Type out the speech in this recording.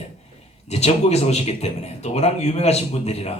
이제 전국에서 오셨기 때문에 또 워낙 유명하신 분들이라.